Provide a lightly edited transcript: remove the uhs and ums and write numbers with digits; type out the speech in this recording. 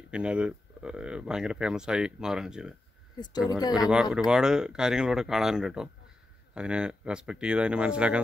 പിന്നെ അത് ഭയങ്കര ഫേമസായി മാറുകയാണ് ചെയ്തത്. ഒരുപാട് ഒരുപാട് കാര്യങ്ങളിവിടെ കാണാനുണ്ട് കേട്ടോ. അതിനെ റെസ്പെക്ട് ചെയ്ത് അതിനെ മനസ്സിലാക്കാൻ.